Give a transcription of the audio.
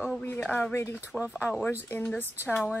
We are already 12 hours in this challenge.